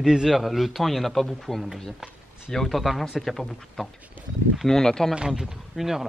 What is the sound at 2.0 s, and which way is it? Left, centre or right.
Speech, centre.